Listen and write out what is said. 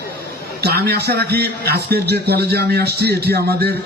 তো আমি আশা রাখি আজকের যে কলেজে আমি আসছি এটি আমাদের।